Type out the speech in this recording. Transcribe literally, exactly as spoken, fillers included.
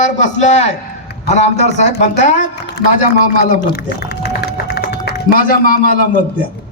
बसलाय आणि आमदार साहेब म्हणतात, माझ्या मामाला मत द्या, माझ्या मामाला मत द्या.